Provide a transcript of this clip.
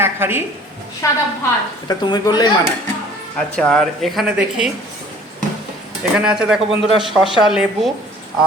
এক হাঁড়ি সাদা ভাত। এটা তুমি বললেই মানায়। আচ্ছা, আর এখানে দেখি, এখানে আছে দেখো বন্ধুরা শসা, লেবু।